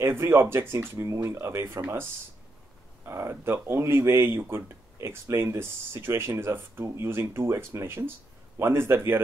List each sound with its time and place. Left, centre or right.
0.0 s speech: right
3.1 s speech: right